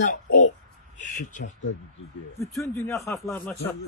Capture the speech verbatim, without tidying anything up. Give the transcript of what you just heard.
O kişi çatdı dedi. Bütün dünya xalqlarına çatdırır.